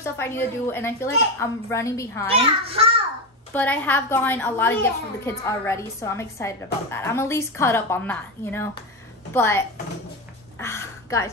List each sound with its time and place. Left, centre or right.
0.0 s speech: centre
2.2 s a child's voice: right
3.5 s speech: centre
10.6 s a sound: centre